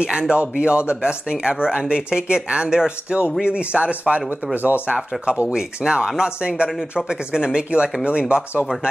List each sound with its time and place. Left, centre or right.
0.0 s speech: centre